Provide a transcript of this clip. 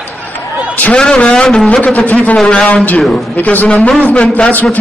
Turn around and look at the people around you, because in a movement, that's what